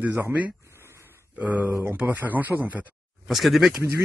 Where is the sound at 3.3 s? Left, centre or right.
Centre.